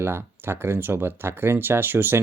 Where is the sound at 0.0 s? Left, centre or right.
Right.